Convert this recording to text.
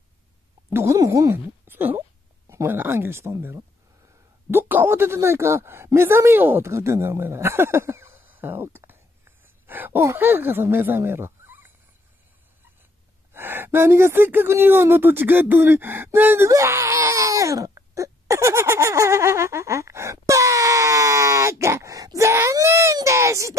どこでも来んねん。そうやろ。お前ら暗記しとんだやろ。どっか慌ててないか、目覚めよとか言ってんだよ、お前ら。お前らこそ目覚めろ。何がせっかく日本の土地買ったのに、なんで、わーやろ。バーカ、残念でした。